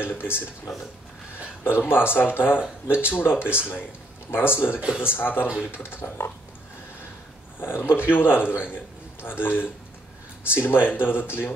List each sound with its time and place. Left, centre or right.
0.0 s speech: left
1.6 s speech: left
3.4 s speech: right
4.3 s speech: left
7.6 s speech: left